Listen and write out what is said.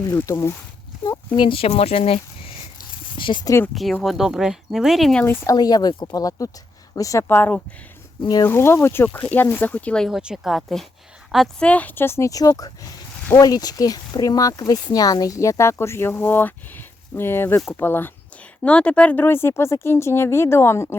В лютому. Ну, він ще, може, не ще стрілки його добре не вирівнялись, але я викопала. Тут лише пару головочок, я не захотіла його чекати. А це часничок Олічки, примак весняний. Я також його викопала. Ну, а тепер, друзі, по закінченню відео.